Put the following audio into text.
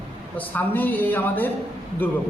তো সামনেই এই আমাদের দুর্গাপুজো।